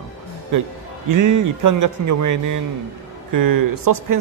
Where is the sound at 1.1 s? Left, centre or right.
Right.